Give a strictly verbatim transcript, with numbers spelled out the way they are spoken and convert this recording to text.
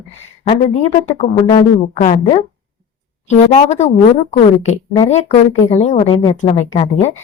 அந்த தீபத்துக்கு முன்னாடி உட்கார்ந்து ஏதாவது ஒரு கோரிக்கை, நிறைய கோரிக்கைகளையும் ஒரே நேரத்துல வைக்காதீங்க.